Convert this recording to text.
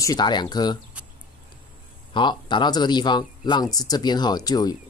续打2颗。好，打到这个地方，让这边哈就。